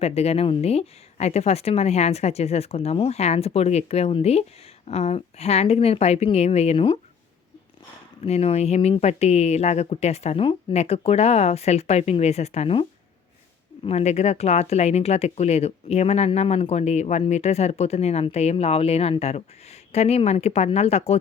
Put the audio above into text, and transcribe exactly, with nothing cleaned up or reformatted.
పెద్దగానే ఉంది. అయితే ఫస్ట్ మన హ్యాండ్స్ కట్ చేసేసుకుందాము. హ్యాండ్స్ పొడుగు ఎక్కువే ఉంది. హ్యాండ్కి నేను పైపింగ్ ఏం వేయను, నేను హెమ్మింగ్ పట్టి లాగా కుట్టేస్తాను. నెక్ కూడా సెల్ఫ్ పైపింగ్ వేసేస్తాను. మన దగ్గర cloth, lining cloth ఎక్కువ లేదు. ఏమని అన్నాం అనుకోండి, వన్ మీటర్ సరిపోతుంది, నేను అంత ఏం లావలేను అంటారు. కానీ మనకి పన్నాలు తక్కువ.